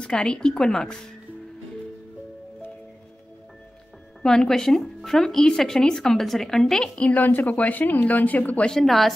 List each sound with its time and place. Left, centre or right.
0.0 s speech: centre
4.2 s speech: centre
7.1 s speech: left
8.7 s speech: centre